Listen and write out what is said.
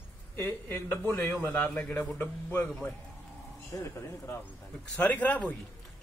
एक डब्बो ले मैं लार ले गिड़ा, वो डब्बो है मैं। फिर कदे नहीं खराब होता। सारी खराब होगी।